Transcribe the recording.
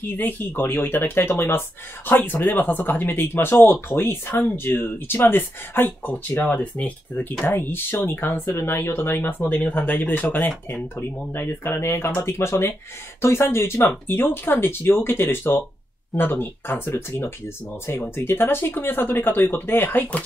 ひぜひご利用いただきたいと思います。はい、それでは早速始めていきましょう。問い31番です。はい、こちらはですね、引き続き第1章に関する内容となりますので、皆さん大丈夫でしょうかね。点取り問題ですからね、頑張っていきましょうね。問い31番、医療機関で治療を受けている人などに関する次の記述の正誤について正しい組み合わせはどれかということで、はい、こち